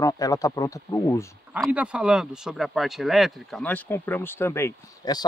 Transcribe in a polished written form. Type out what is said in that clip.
ela está pronta para o uso. Ainda falando sobre a parte elétrica, nós compramos também essa